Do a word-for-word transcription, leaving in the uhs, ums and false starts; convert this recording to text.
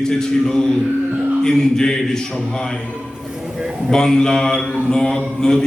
ছিল ইন্দ্রের সভায়। বাংলার নদ নদী।